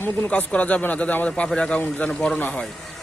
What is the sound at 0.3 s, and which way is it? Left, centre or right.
Speech, left.